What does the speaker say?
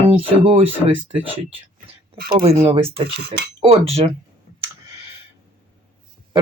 Мені цього ось вистачить. Та повинно вистачити. Отже,